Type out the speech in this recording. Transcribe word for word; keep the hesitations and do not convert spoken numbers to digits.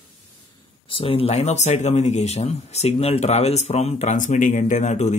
So in line of sight communication, signal travels from transmitting antenna to